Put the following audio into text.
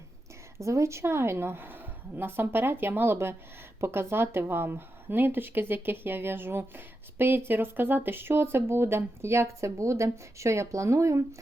Звичайно, насамперед я мала би показати вам ниточки, з яких я в'яжу, спиці, розказати, що це буде, як це буде, що я планую.